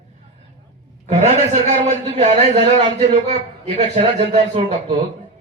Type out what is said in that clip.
कर्नाटक सरकारमध्ये तुम्ही अलायन्स झाल्यावर आमचे लोक एका क्षणात जनता सोडून टाकतो.